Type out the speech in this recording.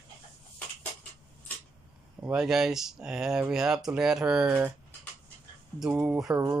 Bye guys. We have to let her do her.